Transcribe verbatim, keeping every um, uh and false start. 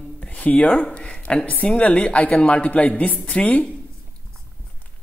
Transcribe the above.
here, and similarly I can multiply this three.